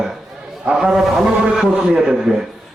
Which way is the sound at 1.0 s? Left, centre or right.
Centre.